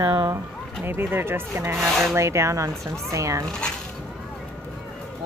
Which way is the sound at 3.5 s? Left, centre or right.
Centre.